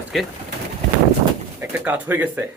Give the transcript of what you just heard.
আজকে একটা কাজ হয়ে গেছে।